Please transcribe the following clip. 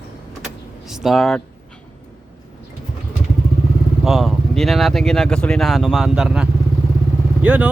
Start. Oh, hindi na natin ginagasolinahan, umaandar na. Yun oh.